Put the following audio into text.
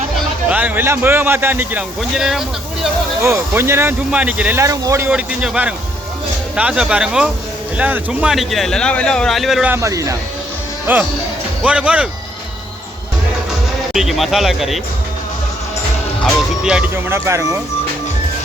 பாருங்க, எல்லாம் வேகமாக தான் நிற்கிறோம். கொஞ்ச நேரம், கொஞ்ச நேரம் சும்மா நிற்கிறேன். எல்லாரும் ஓடி ஓடி திஞ்ச பாருங்க. தாசை பாருங்க, எல்லாரும் சும்மா நிற்கிறேன். எல்லாம் எல்லாம் ஒரு அலுவல் விடாம பார்த்தீங்கன்னா. ஓ போடு போடு. மசாலா கறி அதை சுற்றி அடிச்சோம்னா பாருங்க.